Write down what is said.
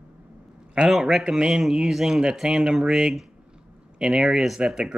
I don't recommend using the tandem rig in areas that the